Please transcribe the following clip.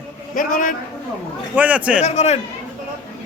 বের করেন। কই যাচ্ছেন? বের করেন।